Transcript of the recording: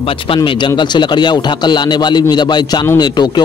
बचपन में जंगल से लकड़ियां उठाकर लाने वाली मीराबाई चानू ने टोक्यो